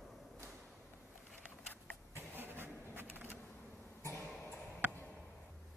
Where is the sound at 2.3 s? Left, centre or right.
Right.